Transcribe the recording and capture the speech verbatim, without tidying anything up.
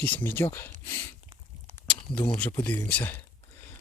Якийсь мідяк. Думав, вже подивимося.